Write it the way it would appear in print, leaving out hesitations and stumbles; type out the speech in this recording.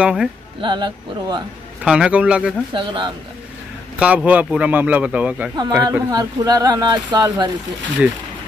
गाँव है? लालकपुरवा। थाना कौन लागे था? संग्राम का। का हुआ पूरा मामला बतावा का? हमार मुहार खुला रहना आज साल भर से। जी।